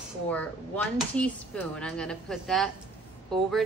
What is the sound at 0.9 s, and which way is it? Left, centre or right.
Speech, centre.